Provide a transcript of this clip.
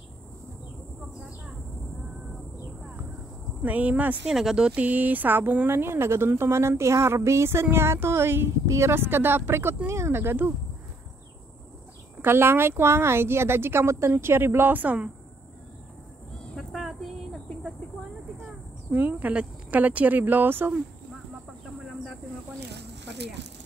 Naimas ni, nagadu ti sabong na niya, nagadunto manen ti harvestan niya atoy. Piras kada apricot niya, nagadu. Kalangay kua nga, di adda di kamot ng cherry blossom. Tata, ti nagpintas ti kuana, ti ka. Ni, kala cherry blossom. Mapagkamalam dati nga kuan niya, paria.